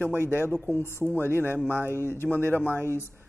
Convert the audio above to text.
Ter uma ideia do consumo ali, né, de maneira mais